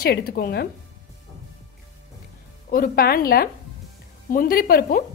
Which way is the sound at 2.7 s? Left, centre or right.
Left.